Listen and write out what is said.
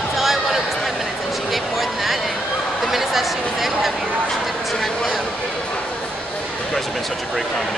All I wanted was 10 minutes, and she gave more than that. And the minutes that she was in, I mean, she did what she had to do. You guys have been such a great combination.